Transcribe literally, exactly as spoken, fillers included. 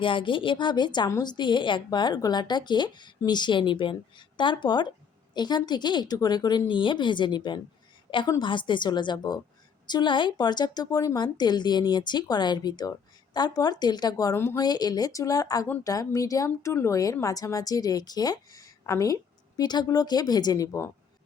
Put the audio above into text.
আগে এভাবে চামচ দিয়ে একবার গোলাটাকে মিশিয়ে নেবেন, তারপর এখান থেকে একটু করে করে নিয়ে ভেজে নেবেন। এখন ভাজতে চলে যাব। চুলায় পর্যাপ্ত পরিমাণ তেল দিয়ে নিয়েছি কড়াইয়ের ভিতর। তারপর তেলটা গরম হয়ে এলে চুলার আগুনটা মিডিয়াম টু লোয়ের মাঝামাঝি রেখে আমি পিঠাগুলোকে ভেজে নিব।